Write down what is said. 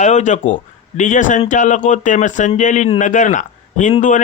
આયોજકો, ડીજે સંચાલકો તેમજ સંજેલી નગરના હિન્દુ અને